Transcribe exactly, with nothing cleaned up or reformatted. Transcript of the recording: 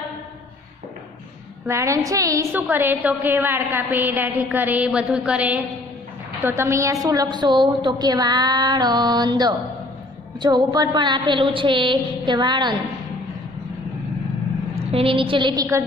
વાળંદ છે એ શું કરે? તો કે વાળ કાપે, દાઢી કરે, બધું કરે. તો તમે અહીંયા શું લખશો? તો કે વાળંદ. જો ઉપર પણ આપેલું છે કે વાળંદ, એની નીચે લીટી કરી.